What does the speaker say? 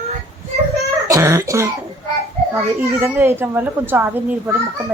ఈ విధంగా వేయటం వల్ల కొంచెం ఆవిరి నీరు పడి ముక్క.